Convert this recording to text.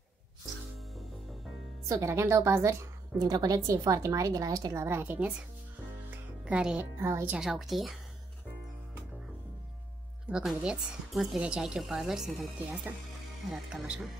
Super, avem două puzzle dintr-o colecție foarte mare de la ăștia de la Brian Fitness, care au aici așa o cutie. După cum vedeți, 11 IQ puzzle sunt în cutia asta. Arată cam așa.